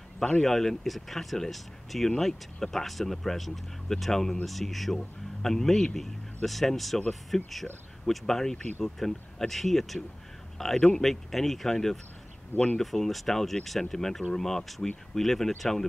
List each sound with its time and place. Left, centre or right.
0.2 s speech: centre